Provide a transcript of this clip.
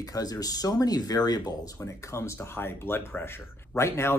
Because there's so many variables when it comes to high blood pressure. Right now,